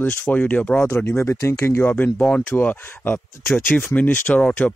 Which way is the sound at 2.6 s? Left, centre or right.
Left.